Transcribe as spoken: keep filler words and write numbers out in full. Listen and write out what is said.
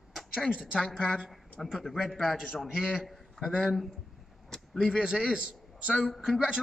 Change the tank pad and put the red badges on here, and then leave it as it is. So congratulations.